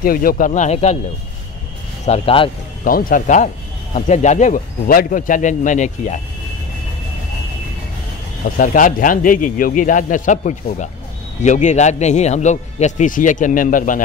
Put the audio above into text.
जो करना है कर लो। सरकार कौन सरकार, हमसे ज़्यादा वर्ल्ड को चैलेंज मैंने किया है और सरकार ध्यान देगी। योगी राज में सब कुछ होगा। योगी राज में ही हम लोग SPCA के मेंबर बनाए।